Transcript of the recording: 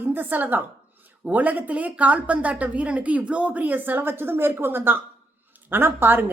இந்த சிலை தான். உலகத்திலேயே கால்பந்தாட்ட வீரனுக்கு இவ்வளோ பெரிய சிலை வச்சதும் மேற்கு வங்கம் தான். ஆனா பாருங்க.